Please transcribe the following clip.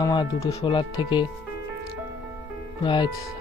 আমার দুটো সোলার থেকে প্রায়।